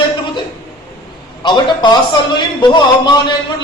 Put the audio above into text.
පුතේ? අවට පාසල් වලින් බොහෝ අවමානයන්.